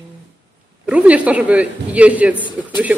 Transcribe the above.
Również to, żeby jeździec, który się